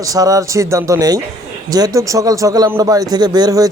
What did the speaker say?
সারার সিদ্ধান্ত নেই। যেহেতু সকাল সকাল আমরা বাড়ি থেকে বের হয়ে।